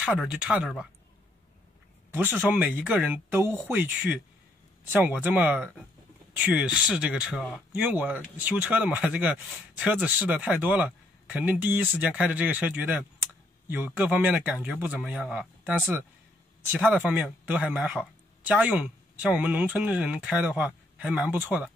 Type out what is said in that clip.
差点就差点吧，不是说每一个人都会去像我这么去试这个车啊，因为我修车的嘛，这个车子试的太多了，肯定第一时间开着这个车觉得有各方面的感觉不怎么样啊，但是其他的方面都还蛮好，家用像我们农村的人开的话还蛮不错的。